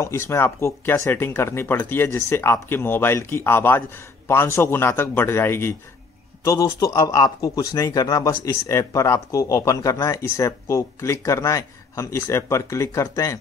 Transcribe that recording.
इसमें आपको क्या सेटिंग करनी पड़ती है जिससे आपके मोबाइल की आवाज़ 500 गुना तक बढ़ जाएगी। तो दोस्तों अब आपको कुछ नहीं करना, बस इस ऐप पर आपको ओपन करना है, इस ऐप को क्लिक करना है। हम इस ऐप पर क्लिक करते हैं।